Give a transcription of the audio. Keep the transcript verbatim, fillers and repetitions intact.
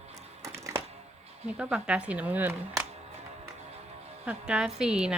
นี่ก็ปากกาสีน้ำเงิน ปากกาสี